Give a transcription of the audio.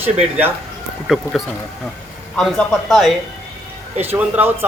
भेट द्या. कुठं कुठं सांगा हां. आमचा पत्ता आहे यशवंतराव.